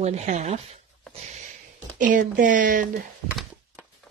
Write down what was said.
1/2. And then